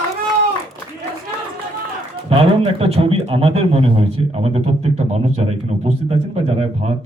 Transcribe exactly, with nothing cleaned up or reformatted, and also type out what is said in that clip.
দারুণ একটা ছবি আমাদের মনে হয়েছে। আমাদের প্রত্যেকটা মানুষ যারা এখানে উপস্থিত আছেন বা যারা ভাত।